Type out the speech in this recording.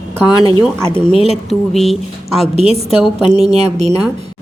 கானையும் அது மேலே தூவி அப்படியே சர்வ் பண்ணிங்க அப்படின்னா.